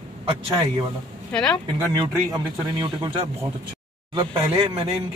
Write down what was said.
अच्छा है ये वाला, है ना। इनका न्यूट्री अमृतसरी न्यूट्री कुलचा बहुत अच्छा। मतलब पहले मैंने इनके।